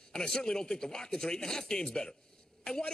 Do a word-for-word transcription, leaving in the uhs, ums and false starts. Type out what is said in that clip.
And I certainly don't think the Rockets are eight and a half games better. And why do